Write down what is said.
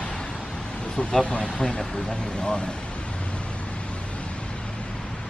This will definitely clean if there's anything on it.